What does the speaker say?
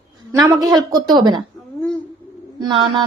না, আমাকে হেল্প করতে হবে না। না না।